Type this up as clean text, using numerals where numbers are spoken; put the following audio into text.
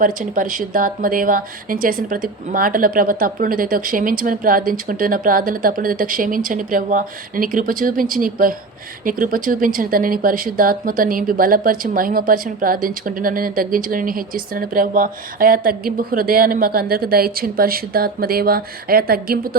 పరచని పరిశుద్ధాత్మదేవ. నేను చేసిన ప్రతి మాటలో ప్రభ తప్పులు దయతో క్షమించమని ప్రార్థించుకుంటున్న. ప్రార్థన తప్పులు దయతో క్షమించండి ప్రభా. నీ కృప చూపించి నీ కృప చూపించండి తండ్రి. నీ పరిశుద్ధాత్మతో నింపి బలపరిచి మహిమపరచని ప్రార్థించుకుంటున్నాను. నేను తగ్గించుకుని నేను హెచ్చిస్తున్నాను ప్రభా. అయా తగ్గింపు హృదయాన్ని మాకు అందరికీ దయచేయండి పరిశుద్ధాత్మదేవ. అయా తగ్గింపుతో.